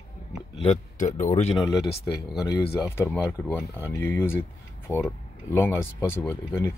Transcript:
Let the original let it stay. We're going to use the aftermarket one, and you use it for long as possible. If anything.